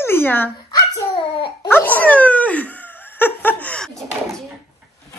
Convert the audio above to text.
Lia? Hapşu.